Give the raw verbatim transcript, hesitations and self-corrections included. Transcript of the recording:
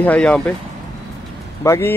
है यहाँ पे। बाकी।